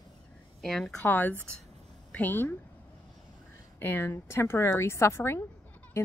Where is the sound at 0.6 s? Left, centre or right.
Centre.